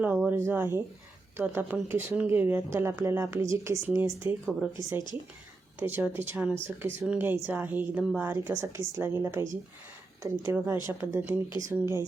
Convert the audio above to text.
Flower जो आहे तो आता आपण किसून घेऊयात. त्याला आपल्याला आपली जी किसणी असते खोबरं किसायची, त्याच्यावरती छान असं किसून घ्यायचं आहे. एकदम बारीक असा किसला गेला पाहिजे. तर इथे बघा, अशा पद्धतीने किसून घ्यायचं.